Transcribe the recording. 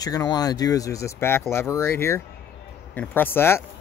What you're going to want to do is there's this back lever right here. You're going to press that.